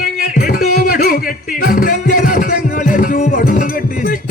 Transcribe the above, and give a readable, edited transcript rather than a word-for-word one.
എട്ടു വടുകെട്ടി. രക്തങ്ങളേറ്റു വടുകെട്ടി.